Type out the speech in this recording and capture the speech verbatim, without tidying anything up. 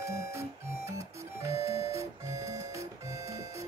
(no speech)